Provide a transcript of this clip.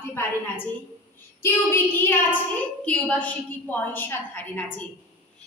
পারে না যে, কেউ বিকিয়ে আছে, কেউ বা সে কি পয়সা ধারে না যে।